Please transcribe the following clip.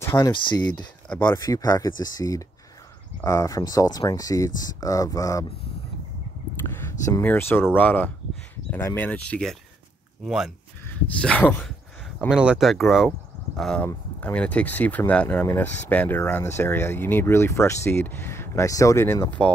Ton of seed. I bought a few packets of seed from Salt Spring Seeds of some Myris odorata, and I managed to get one. So I'm gonna let that grow. I'm gonna take seed from that and I'm gonna expand it around this area. You need really fresh seed, and I sowed it in the fall.